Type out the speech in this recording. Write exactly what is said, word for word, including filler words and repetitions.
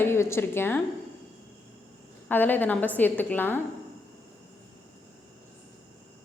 வச்சுருக்கேன். அதில் இதை நம்ம சேர்த்துக்கலாம்.